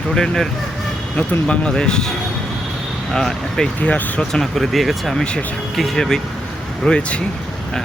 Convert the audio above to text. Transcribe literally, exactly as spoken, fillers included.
স্টুডেন্টের নতুন বাংলাদেশ একটা ইতিহাস রচনা করে দিয়ে গেছে। আমি সে সাক্ষী হিসেবেই রয়েছি।